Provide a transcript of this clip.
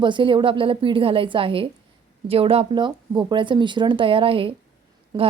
बसेल एवढं आपल्याला पीठ घालायचं आहे. जेवढं आपलं भोपळ्याचं मिश्रण तयार आहे.